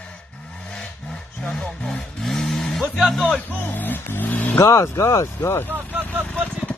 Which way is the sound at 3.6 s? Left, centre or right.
Left.